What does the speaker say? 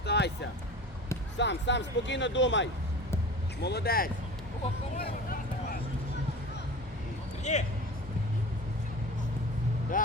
Тайся. Сам, сам, спокійно думай. Молодець. Ні. Да.